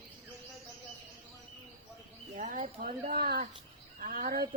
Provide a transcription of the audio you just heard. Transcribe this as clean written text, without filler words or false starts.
এই ফোনটা আর।